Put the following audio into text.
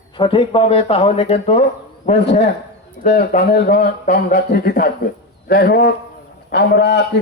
সঠিকভাবে, তাহলে কিন্তু বলছেন যে ধানের দামটা ঠিকই থাকবে। যাই হোক, আমরা।